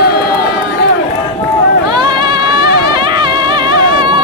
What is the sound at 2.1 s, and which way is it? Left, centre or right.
Music, centre.